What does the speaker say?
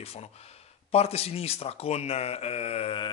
Parte sinistra con